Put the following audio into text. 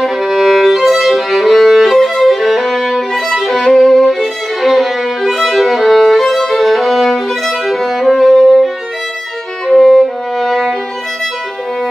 (no speech)